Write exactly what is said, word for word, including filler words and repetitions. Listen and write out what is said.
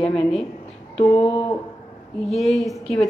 मैंने, तो ये इसकी वजह।